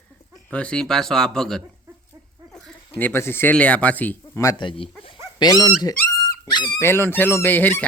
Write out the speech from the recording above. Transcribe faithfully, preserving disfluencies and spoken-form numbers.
પછી પાછો આ ભગત ને પછી છેલ્લે આ પાછી માતાજી. પેલું ને છે- પેલું ને છેલ્લું બે હરખા.